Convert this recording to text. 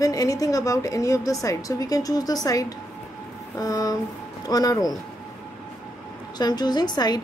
Anything about any of the side, so we can choose the side on our own. So I'm choosing side.